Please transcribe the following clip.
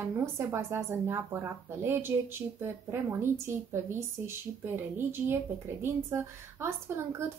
Nu se bazează neapărat pe lege, ci pe premoniții, pe vise și pe religie, pe credință, astfel încât